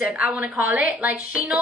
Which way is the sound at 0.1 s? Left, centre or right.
Right.